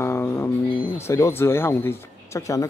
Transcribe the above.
Sợi đốt dưới hỏng thì chắc chắn là.